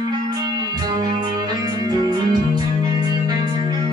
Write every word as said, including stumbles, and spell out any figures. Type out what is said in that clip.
(no speech)